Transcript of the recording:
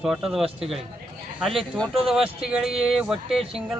ತೋಟದ ವಸ್ತಿಗಳಿಗೆ, ಅಲ್ಲಿ ತೋಟದ ವಸ್ತಿಗಳಿಗೆ ಹೊಟ್ಟೆ ಸಿಂಗಲ್.